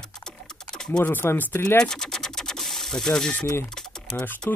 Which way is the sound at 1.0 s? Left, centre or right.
Left.